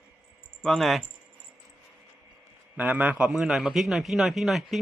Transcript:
ว่าไง มามาขอมือหน่อยมาพลิกหน่อยพลิกหน่อยพลิกหน่อยพลิก